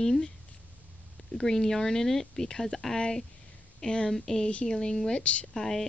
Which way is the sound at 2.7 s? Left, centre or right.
Centre.